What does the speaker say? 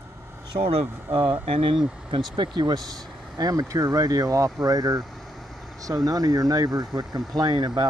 Sort of an inconspicuous amateur radio operator, so none of your neighbors would complain about